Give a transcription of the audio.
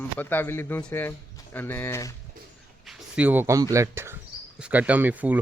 પતાવી લીધું છે અને સીવો કમ્પ્લીટ, उसका ટમી ફૂલ.